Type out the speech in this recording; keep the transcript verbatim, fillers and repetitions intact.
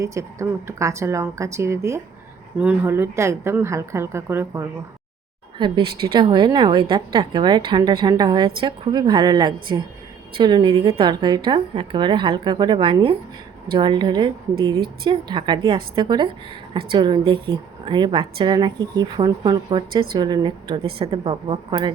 একদম একটু কাঁচা লঙ্কা চিড়ে দিয়ে নুন হলুদটা একদম হালকা হালকা করে করব। আর বৃষ্টিটা হয়ে না ওয়েদারটা একেবারে ঠান্ডা ঠান্ডা হয়েছে, খুবই ভালো লাগছে। চলুন এদিকে তরকারিটা একেবারে হালকা করে বানিয়ে জল ঢেলে দিয়ে দিচ্ছে ঢাকা দিয়ে আস্তে করে। আর চলুন দেখি এই বাচ্চারা নাকি কি ফোন ফোন করছে, চলুন একটু ওদের সাথে বক বক করা।